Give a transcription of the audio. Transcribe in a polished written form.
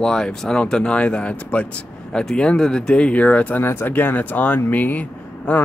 Lives. I don't deny that, but at the end of the day here, it's on me. I don't